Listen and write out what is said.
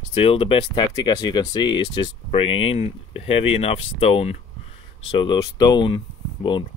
Still, the best tactic, as you can see, is just bringing in heavy enough stone so those stone won't